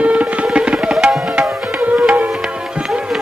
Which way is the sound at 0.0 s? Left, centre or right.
Right.